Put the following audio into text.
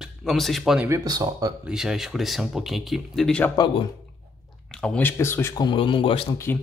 Como vocês podem ver, pessoal, ele já escureceu um pouquinho aqui, ele já apagou. Algumas pessoas como eu não gostam que